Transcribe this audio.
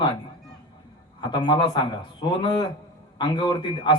आली. आता मला सांगा, सोनं अंगावरती.